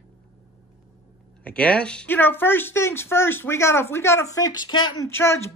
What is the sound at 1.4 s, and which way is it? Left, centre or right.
Speech, centre.